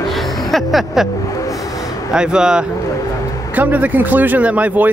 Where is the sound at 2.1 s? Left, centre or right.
Centre.